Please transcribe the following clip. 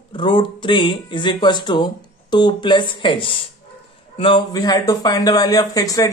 Root 3 is equals to 2 plus h. Now we have to find the value of h, right?